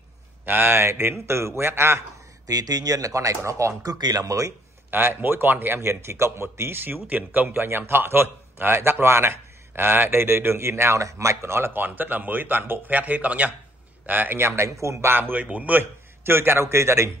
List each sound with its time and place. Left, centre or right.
0.5 s speech: right
2.4 s speech: right
4.9 s speech: right
5.8 s speech: right
11.0 s speech: right
14.4 s speech: right
15.1 s speech: right
15.8 s a man's voice: right